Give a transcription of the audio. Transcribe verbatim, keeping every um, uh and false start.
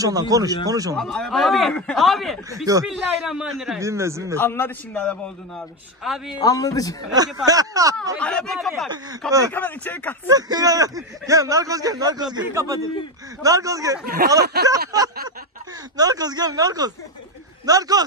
Ondan konuş, konuş ondan. Abi, abi. Bismillahirrahmanirrahim. Bilmez, bilmez. Anladı şimdi araba olduğunu abi. Abi. Anladı. Recep abi. Recep abi. Arabayı kapat. Kapıyı kapat, içeri kalsın. Gel narkoz gel, narkoz gel. Kapıyı kapatın. Narkoz gel. Narkoz gel, narkoz. Narkoz.